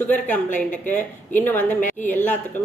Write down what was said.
Sugar கம்ப்ளைண்ட்டுக்கு, இன்னும் வந்து எல்லாத்துக்குமே.